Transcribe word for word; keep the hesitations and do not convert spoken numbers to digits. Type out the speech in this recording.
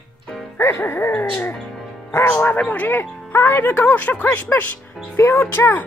Hello everybody, I'm the Ghost of Christmas Future.